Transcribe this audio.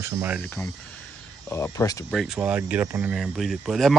Somebody to come press the brakes while I get up under there and bleed it. But that